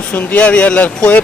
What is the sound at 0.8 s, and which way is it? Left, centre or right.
Speech, left.